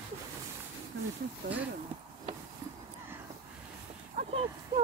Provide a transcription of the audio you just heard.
Kan vi sitta i den? Okej.